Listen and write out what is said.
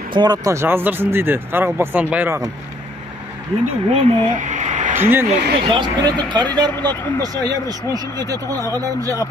Qońırattan jazdırsın deydi Qaraqalpaqstan bayraǵın. Endi onı keyninen jazıp beretin qarıydar bolatuǵın bolsa, ya bir sponsorlıq etetuǵın aǵalarımız ya.